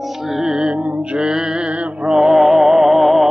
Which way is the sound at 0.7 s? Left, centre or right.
Right.